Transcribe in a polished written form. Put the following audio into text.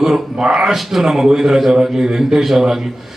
ಬಹಳಷ್ಟು ನಮ್ಮ ಗೋವಿಂದರಾಜ್ ಅವರಾಗ್ಲಿ, ವೆಂಕಟೇಶ್ ಅವರಾಗ್ಲಿ.